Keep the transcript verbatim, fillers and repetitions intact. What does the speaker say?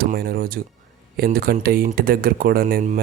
రోజు. ఎందుకంటే ఇంటి దగ్గర కూడా నేను.